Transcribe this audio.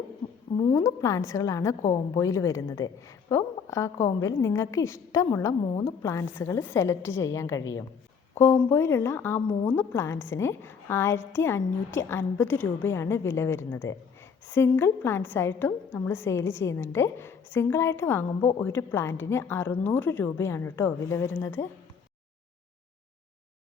മൂന്ന് പ്ലാന്റ്സുകളാണ് കോംബോയിൽ വരുന്നത്. അപ്പം ആ കോംബോയിൽ നിങ്ങൾക്ക് ഇഷ്ടമുള്ള മൂന്ന് പ്ലാന്റ്സുകൾ സെലക്ട് ചെയ്യാൻ കഴിയും. കോംബോയിലുള്ള ആ മൂന്ന് പ്ലാന്റ്സിന് 1550 രൂപയാണ് വില വരുന്നത്. സിംഗിൾ പ്ലാന്റ്സ് ആയിട്ടും നമ്മൾ സെയിൽ ചെയ്യുന്നുണ്ട്. സിംഗിളായിട്ട് വാങ്ങുമ്പോൾ ഒരു പ്ലാന്റിന് 600 രൂപയാണ് കേട്ടോ വില വരുന്നത്.